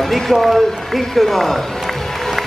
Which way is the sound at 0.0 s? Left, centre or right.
Centre.